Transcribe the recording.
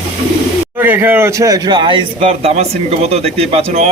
এখানে রয়েছে একজন আইস বার দামাসিন কবুতর, দেখতেই পাচ্ছেন।